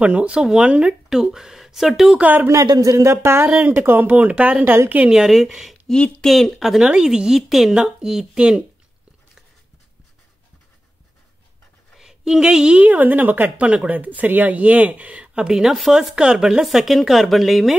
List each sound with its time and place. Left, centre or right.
0.0 s a woman's voice: centre
2.1 s speech: right
2.6 s speech: right
5.1 s a woman's voice: centre
11.9 s a woman's voice: centre